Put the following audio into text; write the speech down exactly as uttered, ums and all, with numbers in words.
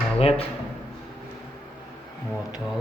Туалет. От, туалет.